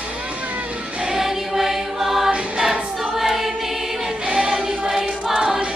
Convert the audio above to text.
Any way you want it, that's the way you need it. Any way you want it.